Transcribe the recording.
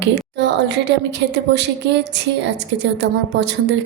তো অলরেডি আমি খেতে বসে গিয়েছি। আজকে যেহেতু আমার পছন্দের।